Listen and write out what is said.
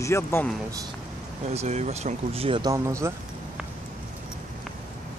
Giordano's. There's a restaurant called Giordano's there.